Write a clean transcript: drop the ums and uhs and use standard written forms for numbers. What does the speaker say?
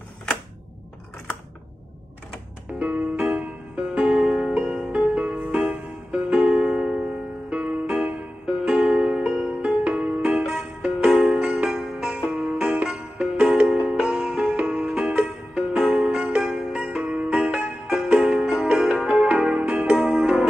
(no speech)